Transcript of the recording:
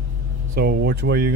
So which way you